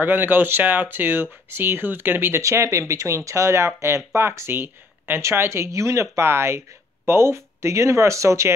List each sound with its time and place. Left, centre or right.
0.0 s speech: right
2.4 s speech: right